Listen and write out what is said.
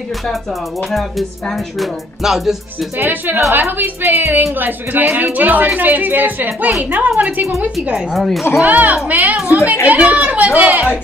Your shots off. We'll have this Spanish riddle. No, just Spanish riddle. I hope you speak in English because I will understand Spanish. Wait, now I want to take one with you guys. I don't need to. Fuck, man, woman, get on with it.